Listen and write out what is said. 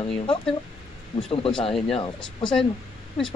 Yung gustong basahin niya. Oh. Basahin mo. Please.